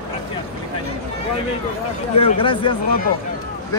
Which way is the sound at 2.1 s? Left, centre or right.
Centre.